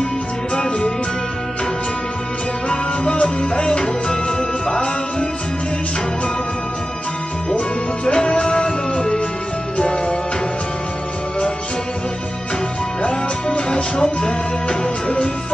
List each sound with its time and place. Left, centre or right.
0.6 s music: left
2.7 s music: left
8.1 s music: left
13.0 s music: left
13.9 s music: left
14.7 s music: left